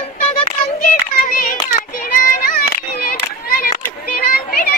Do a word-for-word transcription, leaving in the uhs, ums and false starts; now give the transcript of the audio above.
പക പങ്കിടാതെ കാത്തിടാനായില്ലേ ദുഃഖന മുത്തിടാൻ.